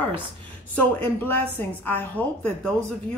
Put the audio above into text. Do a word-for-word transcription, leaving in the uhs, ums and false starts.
So in blessings, I hope that those of you